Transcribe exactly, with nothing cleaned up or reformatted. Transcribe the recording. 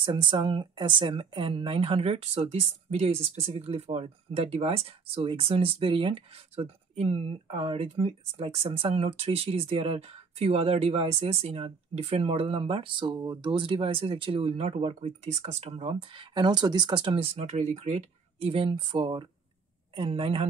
Samsung S M N nine hundred. So this video is specifically for that device, so Exynos variant. So in uh, Redmi, like Samsung Note three series, there are few other devices in a different model number, so those devices actually will not work with this custom ROM. And also this custom is not really great even for N nine hundred.